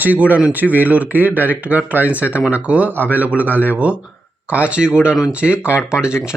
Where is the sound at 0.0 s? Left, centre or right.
Right.